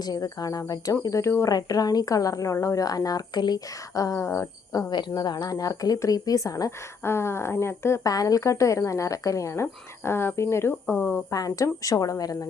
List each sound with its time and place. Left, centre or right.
0.0 s speech: left
1.0 s a woman's voice: left
1.5 s speech: left
4.9 s speech: left
8.0 s a woman's voice: left
11.3 s speech: left